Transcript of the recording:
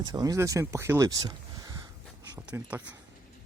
Але мені здається, він похилився. Що от він так.